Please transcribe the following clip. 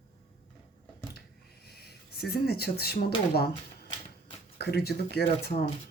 Sizinle çatışmada olan, kırıcılık yaratan,